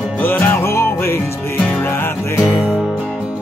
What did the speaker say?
But I'll always be right there.